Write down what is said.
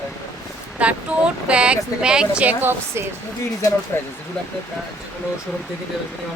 The tote bag Mac জ্যাকবসের। খুবই reasonable price, যেগুলো আপনার যে কোনো শোরুম থেকে মিনিমাম।